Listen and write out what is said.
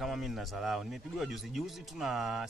Kama mimi ninadharau, nimepigwa juzi juzi tu na.